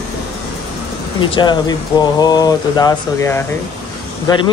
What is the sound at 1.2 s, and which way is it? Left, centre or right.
Speech, centre.